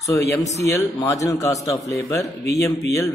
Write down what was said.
So MCL, marginal cost of labour, VMPL,